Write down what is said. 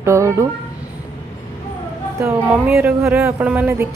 ଆଡ଼ୁ। ତ ମମି ଘର ଘର ଆପଣମାନେ।